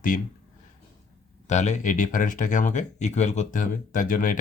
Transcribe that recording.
3। তাহলে এই ডিফারেন্সটাকে আমাকে ইকুয়াল করতে হবে, তার জন্য এটা।